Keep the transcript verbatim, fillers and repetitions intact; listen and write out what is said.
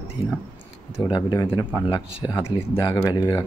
තියෙනවා. එතකොට අපිට මෙතන පන්ලක්ෂ හතළිස් දාහක වැලියු එකක්.